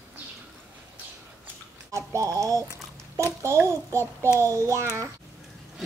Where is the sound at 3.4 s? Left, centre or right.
Right.